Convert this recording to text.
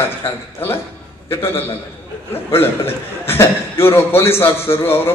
ಅಲ್ಲ, ಕೆಟ್ಟವನಲ್ಲ, ಒಳ್ಳೆ ಒಳ್ಳೆ. ಇವರು ಪೊಲೀಸ್ ಆಫೀಸರು, ಅವರು.